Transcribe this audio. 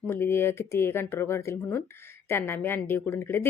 मुली किती कंट्रोल करतील म्हणून त्यांना मी अंडी उकडून इकडे.